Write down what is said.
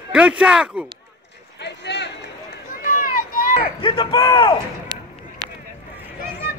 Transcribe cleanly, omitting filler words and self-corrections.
Good tackle. Get the ball!